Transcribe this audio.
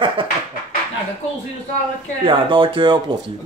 Nou, de koolzuur is dadelijk... Ja, dadelijk ontploft hij.